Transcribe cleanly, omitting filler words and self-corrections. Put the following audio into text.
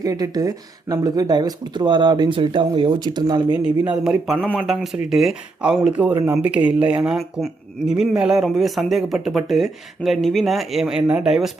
கேட்டுட்டு நம்மளுக்கு டைவர்ஸ் கொடுத்துருவாரா அப்படின்னு சொல்லிட்டு அவங்க யோசிச்சுட்டு இருந்தாலுமே நிவின் அது மாதிரி பண்ண மாட்டாங்கன்னு சொல்லிட்டு அவங்களுக்கு ஒரு நம்பிக்கை இல்லை. ஏன்னா நிவின் மேலே ரொம்பவே சந்தேகப்பட்டு பட்டு இங்கே நிவினை என்ன டைவர்ஸ்.